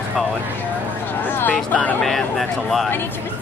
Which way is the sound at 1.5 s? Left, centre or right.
Left.